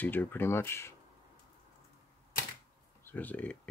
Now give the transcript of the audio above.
Procedure pretty much. So there's the